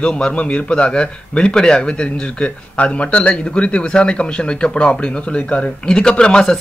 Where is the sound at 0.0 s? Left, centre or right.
Left.